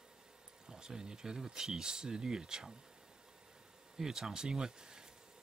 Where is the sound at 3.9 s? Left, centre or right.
Centre.